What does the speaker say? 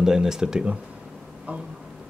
Under anesthetic lor. Oh.